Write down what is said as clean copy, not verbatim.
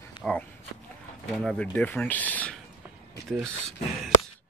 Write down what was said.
Oh, one other difference with this is